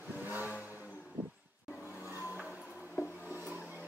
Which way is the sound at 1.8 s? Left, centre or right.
Left.